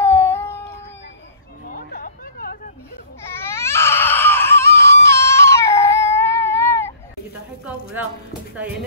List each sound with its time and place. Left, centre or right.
0.0 s cat: centre
1.7 s a sound: left
3.3 s baby cry: centre